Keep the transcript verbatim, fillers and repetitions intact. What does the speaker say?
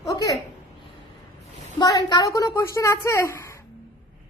ওকে, বলেন, কারো কোনো কোশ্চেন আছে?